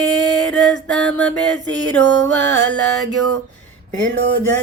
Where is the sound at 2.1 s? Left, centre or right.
Right.